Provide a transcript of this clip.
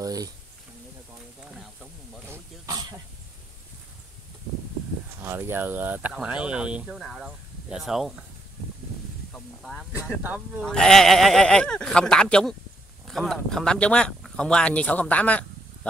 Rồi bây giờ tắt máy. Số nào đâu? Giờ số 08 80. Ê, ê, ê, ê, ê, 08 chúng. 08 chúng á, hôm qua như số 08 á.